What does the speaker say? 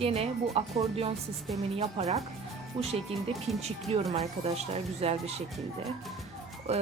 Yine bu akordeon sistemini yaparak bu şekilde pinçikliyorum arkadaşlar, güzel bir şekilde.